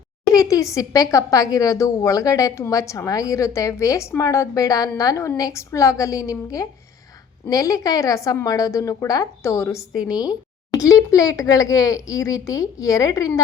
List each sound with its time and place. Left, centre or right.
0.3 s a woman's voice: centre